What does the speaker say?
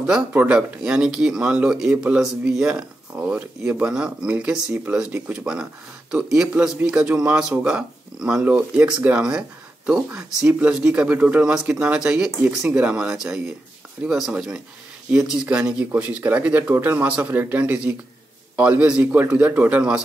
The product. यानी कि मान लो ए प्लस बी है और ये बना मिलके C plus D कुछ बना, तो ए प्लस बी का जो मास होगा मान लो एक्स ग्राम है, तो C plus D का भी टोटल मास कितना आना चाहिए, एक्स ही ग्राम आना चाहिए। अरे बात समझ में, ये चीज कहने की कोशिश करा कि the total mass of reactant is always equal to the total mass।